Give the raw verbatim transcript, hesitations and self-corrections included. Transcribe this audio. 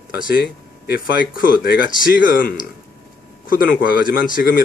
다시 if I could, 내가 지금, could는 과거지만 지금이라고.